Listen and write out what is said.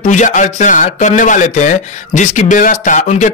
पूजा अर्चना करने वाले थे, जिसकी व्यवस्था उनके।